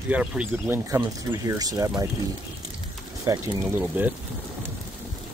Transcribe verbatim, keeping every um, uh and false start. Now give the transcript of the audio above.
We got a pretty good wind coming through here, so that might be affecting a little bit.